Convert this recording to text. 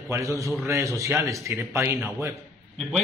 ¿Cuáles son sus redes sociales? ¿Tiene página web? Me pueden